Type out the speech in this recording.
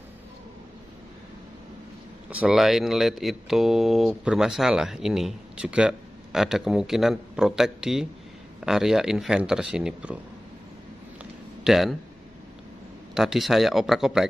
Selain LED itu bermasalah, ini juga ada kemungkinan protect di area inverter sini bro. Dan tadi saya oprek-oprek.